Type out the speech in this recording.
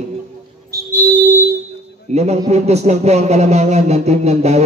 5 puntos lang po ang kalamangan ng team ng Dayo.